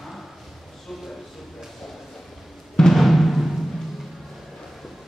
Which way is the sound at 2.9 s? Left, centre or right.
Centre.